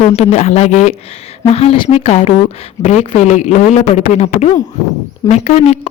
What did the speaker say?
ఉంటుంది. అలాగే Mahalakshmi car brake fail అయ్యి లోయలో పడిపోయినప్పుడు మెకానిక్